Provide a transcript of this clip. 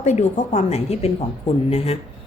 ไปดูข้อความไหนที่เป็นของคุณนะคะ